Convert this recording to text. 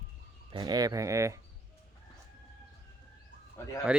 แผงแอร์แผงแอร์ สวัสดีครับ